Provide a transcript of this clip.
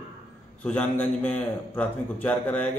सुजानगंज में प्राथमिक उपचार कराया गया।